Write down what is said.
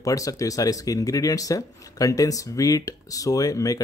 पढ़ सकते हो, ये सारे इसके इंग्रेडिएंट्स है। कंटेन्स वीट, सोए, मे।